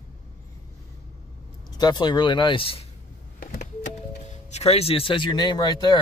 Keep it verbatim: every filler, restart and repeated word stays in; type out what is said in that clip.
It's definitely really nice. It's crazy, it says your name right there.